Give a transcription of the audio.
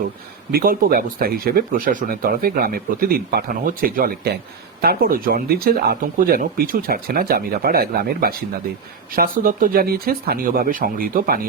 বিকল্প ব্যবস্থা হিসেবে প্রশাসনের তরফে গ্রামে প্রতিদিন পাঠানো হচ্ছে জলের ট্যাঙ্ক। তারপরও জন্ডিসের আতঙ্ক যেন পিছু ছাড়ছে না জামিরাপাড়া গ্রামের বাসিন্দাদের। স্বাস্থ্য দপ্তর জানিয়েছে, স্থানীয়ভাবে সংগৃহীত পানীয়